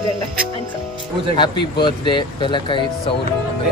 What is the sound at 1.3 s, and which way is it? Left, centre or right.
Speech, centre.